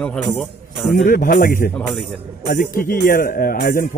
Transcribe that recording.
ভাল হ'ব। মুঠতে ভাল লাগিছে। ভাল লাগিছে। আজি কি কি ইয়াৰ আয়োজন?